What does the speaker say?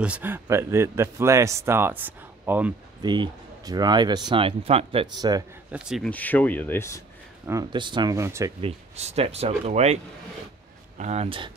But the flare starts on the driver's side. In fact, let's even show you this. This time I'm going to take the steps out of the way and